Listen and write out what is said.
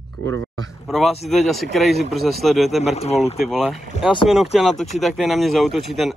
Kurva. Pro vás je to teď asi crazy, protože sledujete mrtvolu, ty vole. Já jsem jenom chtěl natočit, jak tady na mě zaútočí ten.